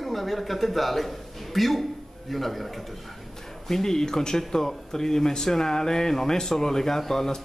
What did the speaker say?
Una vera cattedrale, più di una vera cattedrale. Quindi il concetto tridimensionale non è solo legato alla